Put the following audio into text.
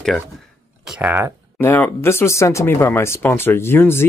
A cat. Now, this was sent to me by my sponsor, Yunzii.